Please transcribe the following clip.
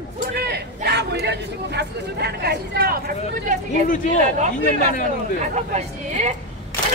손을 딱 올려주시고 박수 좋다는 거 아시죠? 박수 먼저 치겠습니다. 모르죠. 2년 만에 하는데. 5번씩.